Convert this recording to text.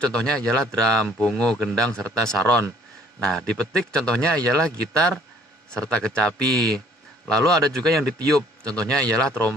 Contohnya ialah drum, bongo, gendang, serta saron. Nah, dipetik contohnya ialah gitar serta kecapi. Lalu ada juga yang ditiup, contohnya ialah